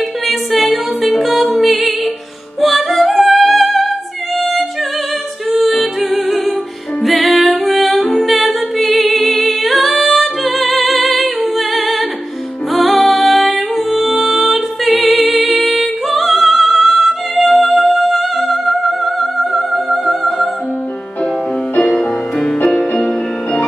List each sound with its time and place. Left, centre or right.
0.3 s music: centre
5.6 s music: centre
21.7 s music: left